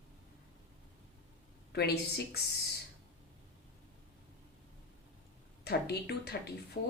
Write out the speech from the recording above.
26, 32, 34.